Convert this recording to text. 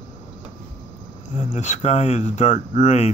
And the sky is dark gray.